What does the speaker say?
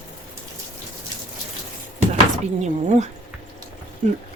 Зараз підніму.